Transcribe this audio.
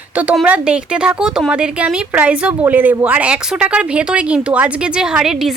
তো তোমরা দেখতে থাকো, তোমাদেরকে আমি প্রাইসও বলে দেবো। আর 100 টাকার ভেতরে কিন্তু আজকে যে হারের।